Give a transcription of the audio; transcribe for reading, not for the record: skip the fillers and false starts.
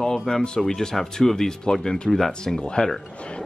All of them, so we just have two of these plugged in through that single header.